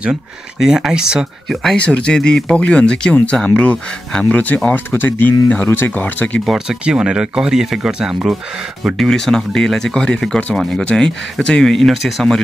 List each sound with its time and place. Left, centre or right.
0.6 s speech: centre
1.5 s speech: centre
1.8 s speech: centre
4.3 s speech: left
6.4 s speech: centre
6.8 s speech: centre
8.9 s speech: centre